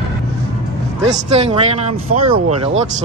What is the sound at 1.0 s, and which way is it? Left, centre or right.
Speech, centre.